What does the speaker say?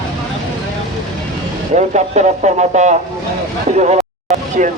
এই কাপ্তা রাস্তার মাথা।